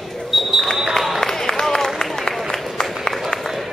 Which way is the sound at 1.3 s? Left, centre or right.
Centre.